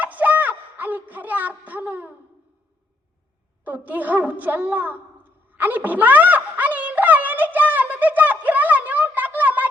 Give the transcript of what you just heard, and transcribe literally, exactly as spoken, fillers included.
आणि खऱ्या अर्थानं तो देह उचलला आणि भीमा आणि इंद्रायणीच्या नदीच्या किनाऱ्याला नेऊन टाकला.